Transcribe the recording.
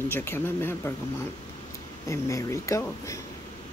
Ginger, chamomile, bergamot, and marigold.